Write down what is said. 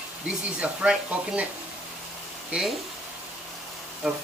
This is a fried coconut. Okay. A